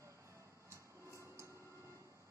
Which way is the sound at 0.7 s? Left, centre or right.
Right.